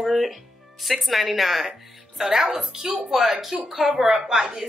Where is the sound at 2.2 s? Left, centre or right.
Centre.